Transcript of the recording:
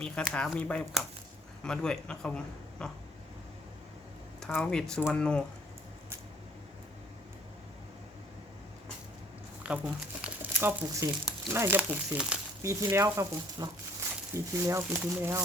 มีคาถามีใบกำกับมาด้วยนะครับผมเนาะ ท้าวเวสสุวรรณโน ครับผม ก็ปลุกเสกน่าจะปลุกเสกปีที่แล้วครับผมเนาะ ปีที่แล้วปีที่แล้ว